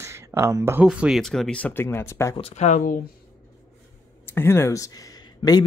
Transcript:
But hopefully it's going to be something that's backwards compatible. And who knows, maybe